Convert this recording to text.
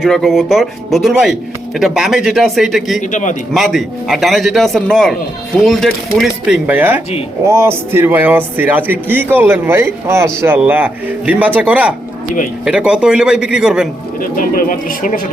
জোড়া কবুতর। বদুল ভাই, এটা বামে যেটা আছে এটা কি? এটা মাদি। মাদি। আর ডানে যেটা আছে নর। ফুল জেট ফুল স্প্রিং ভাই। হ্যাঁ, জি। অস্থির ভাই, অস্থির। আজকে কি করলেন ভাই, মাশাআল্লাহ। ডিম বাচ্চা করা? জি ভাই। এটা কত হইলে ভাই বিক্রি করবেন? এটার দাম পড়ে মাত্র 1600।